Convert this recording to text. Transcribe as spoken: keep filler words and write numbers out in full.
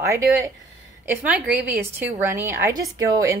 I do it. If my gravy is too runny, I just go and